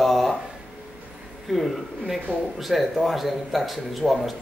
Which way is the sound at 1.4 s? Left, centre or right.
Centre.